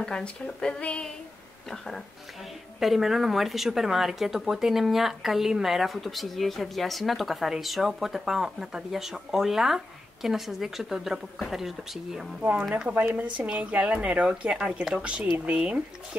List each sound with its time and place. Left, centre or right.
0.0 s speech: centre
2.8 s speech: centre
12.4 s speech: right
13.5 s speech: right